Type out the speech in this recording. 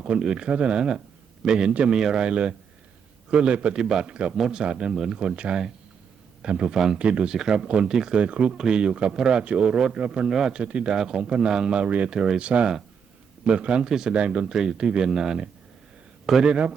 คนอื่นเขาเท่านั้นน่ะไม่เห็นจะมีอะไรเลย ก็เลยปฏิบัติกับโมซาร์ทนั้นเหมือนคนใช้ ท่านผู้ฟังคิดดูสิครับ คนที่เคยคลุกคลีอยู่กับพระราชโอรสและพระราชธิดาของพระนางมาเรียเทเรซา เมื่อครั้งที่แสดงดนตรีอยู่ที่เวียนนาเนี่ย เคยได้รับ